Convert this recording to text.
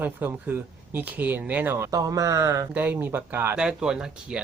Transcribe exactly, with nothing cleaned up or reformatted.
Confirm คือมีเคนแน่นอน ต่อมาได้มีประกาศได้ตัวนักเขียน